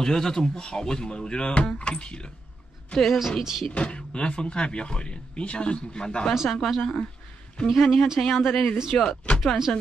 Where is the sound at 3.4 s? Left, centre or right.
Centre.